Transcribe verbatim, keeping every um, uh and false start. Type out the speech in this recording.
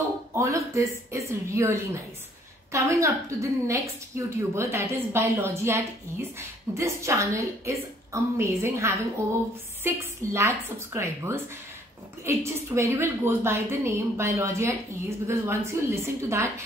So all of this is really nice. Coming up to the next YouTuber, that is Biology at Ease. This channel is amazing, having over six lakh subscribers. It just very well goes by the name Biology at Ease, because once you listen to that,